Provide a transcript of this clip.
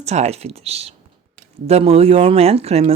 Tarifidir. Damağı yormayan krema.